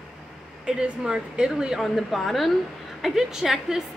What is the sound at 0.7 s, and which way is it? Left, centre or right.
A woman's voice, centre.